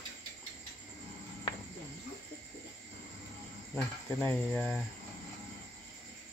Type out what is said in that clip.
Này, cái này.